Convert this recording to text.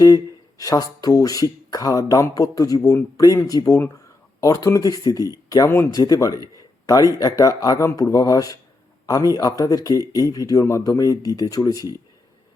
স্বাস্থ্য, শিক্ষা, দাম্পত্য জীবন, প্রেম জীবন, অর্থনৈতিক স্থিতি কেমন যেতে পারে তারই একটা আগাম পূর্বাভাস আমি আপনাদেরকে এই ভিডিওর মাধ্যমে দিতে চলেছি।